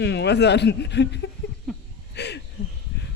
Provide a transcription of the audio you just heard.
ว่าซั่น